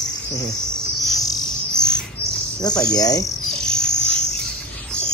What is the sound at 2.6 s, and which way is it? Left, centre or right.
Speech, centre.